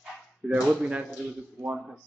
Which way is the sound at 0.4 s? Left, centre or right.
Centre.